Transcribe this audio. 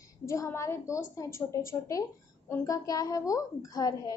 जो हमारे दोस्त हैं छोटे छोटे, उनका क्या है? वो घर है।